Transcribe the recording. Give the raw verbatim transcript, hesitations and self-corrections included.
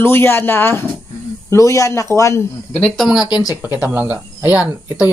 Luya na, luya na kuan. Ganito mga kinsik, pakita mo lang ga. Ayan, ito.